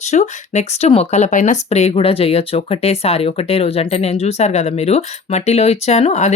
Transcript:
Next మొక్కల పైన spray కూడా చేయొచ్చు ఒకటేసారి, ఒకటే రోజు. అంటే నేను చూసారు కదా మీరు, మట్టిలో ఇచ్చాను. అదే.